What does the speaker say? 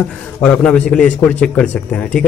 और अपना basically score check कर सकते हैं, ठीक है।